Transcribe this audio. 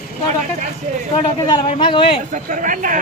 तो डोक्यात झाला पाहिजे मागं होय.